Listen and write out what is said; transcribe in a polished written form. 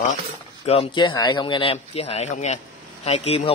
Đó, cơm chế hại không nha anh em, chế hại không nha, hai kim không.